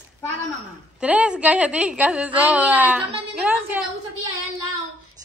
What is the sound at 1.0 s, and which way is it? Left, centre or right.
A woman's voice, centre.